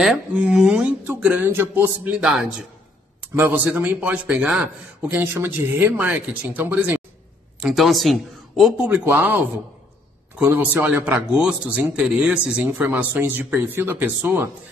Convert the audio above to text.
É muito grande a possibilidade. Mas você também pode pegar o que a gente chama de remarketing. Então, por exemplo, assim, o público-alvo, quando você olha para gostos, interesses e informações de perfil da pessoa,